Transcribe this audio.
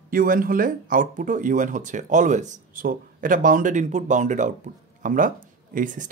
UN হলে আউটপুটও UN হচ্ছে always. So এটা bounded input, bounded output. আমরা এই সিস্টেম।